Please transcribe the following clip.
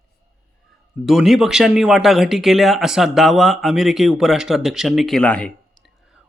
दोन्ही पक्षांनी वाटाघाटी केल्या असा दावा अमेरिकी उपराष्ट्राध्यक्षांनी केला आहे.